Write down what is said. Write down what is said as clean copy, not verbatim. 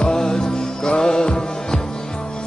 Батька.